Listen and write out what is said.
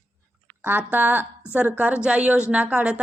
आता सरकार ज्या योजना काढत.